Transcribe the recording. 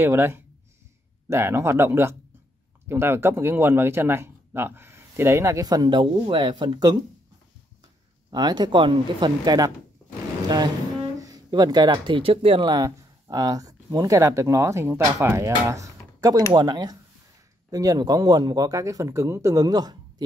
Vào đây để nó hoạt động được. Chúng ta phải cấp một cái nguồn vào cái chân này. Đó. Thì đấy là cái phần đấu về phần cứng. Đấy, thế còn cái phần cài đặt đây, cái phần cài đặt thì trước tiên là muốn cài đặt được nó thì chúng ta phải cấp cái nguồn đã nhé. Đương nhiên phải có nguồn, có các cái phần cứng tương ứng rồi.